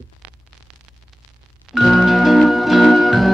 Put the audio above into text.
(no speech)